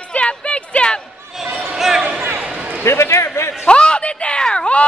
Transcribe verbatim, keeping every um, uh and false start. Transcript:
Step, big step. Keep it there, bitch. Hold it there. Hold.